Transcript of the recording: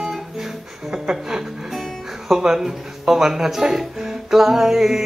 เพราะมันใช่ไกล